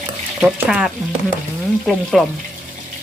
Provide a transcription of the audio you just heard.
รสชาติกลมกล่อม